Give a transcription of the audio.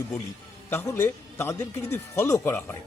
বলি, তাহলে তাদেরকে যদি ফলো করা হয়।